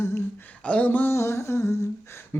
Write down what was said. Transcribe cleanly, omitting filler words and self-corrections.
আমার।